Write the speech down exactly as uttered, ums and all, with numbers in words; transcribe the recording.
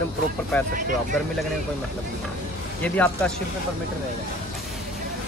एकदम प्रॉपर पहन सकते हो आप, गर्मी लगने का कोई मतलब नहीं है। ये भी आपका अस्सी रुपये पर मीटर रहेगा।